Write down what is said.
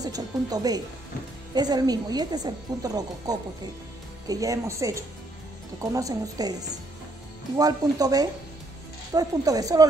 Hecho el punto B, es el mismo, y este es el punto rococó porque que ya hemos hecho, que conocen ustedes. Igual punto B, todo es punto B, solo.